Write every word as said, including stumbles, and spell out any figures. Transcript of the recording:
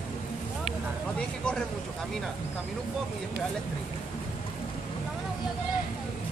No tienes que correr mucho, camina, camina un poco y después haz la estrella.